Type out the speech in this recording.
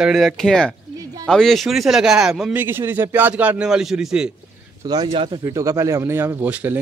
तगड़े रखे हैं। अब ये छुरी से लगा है, मम्मी की छुरी से, प्याज काटने वाली छुरी से। तो गाइस यहाँ पे फिट होगा, पहले हमने यहाँ पे वॉश कर लेंगे।